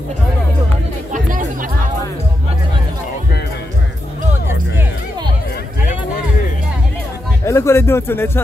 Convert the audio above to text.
Hey, look what they're doing to them. They're trying.